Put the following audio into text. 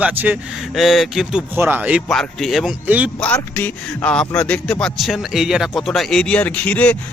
গাছে কিন্তু ভরা এই পার্কটি। এবং এই পার্কটি আপনারা দেখতে পাচ্ছেন এরিয়াটা কতটা এরিয়ার ঘিরে।